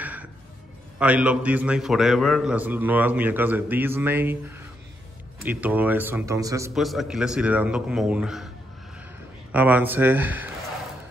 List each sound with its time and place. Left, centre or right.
0.0 s music: centre
0.9 s a man's voice: centre
9.5 s a man's voice: centre